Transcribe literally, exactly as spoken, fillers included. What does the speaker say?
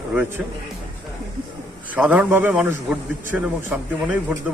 রয়েছে। সাধারণভাবে মানুষ ভোট দিচ্ছেন এবং শান্তিমনেই ভোট।